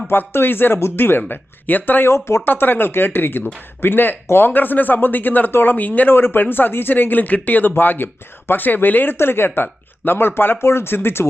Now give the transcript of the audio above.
10 വയസ്സ് വരെ ബുദ്ധി വേണ്ടേ? എത്രയോ പൊട്ടത്തരങ്ങൾ കേട്ടിരിക്കുന്നു. പിന്നെ കോൺഗ്രസിനെ സംബന്ധിക്കുന്നിടത്തോളം ഇങ്ങനെ ഒരു പെൺ സതീശനെങ്കിലും കിട്ടിയത് ഭാഗ്യം. പക്ഷേ വിലയിരുത്തൽ കേട്ടാൽ നമ്മൾ പലപ്പോഴും ചിന്തിച്ചു.